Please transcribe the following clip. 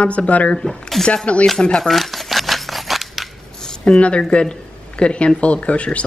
Knobs of butter, definitely some pepper, and another good handful of kosher salt.